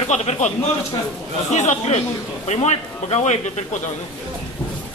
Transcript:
Апперкот, апперкот. Снизу открыт. Прямой, боковой апперкот. Давай, ну.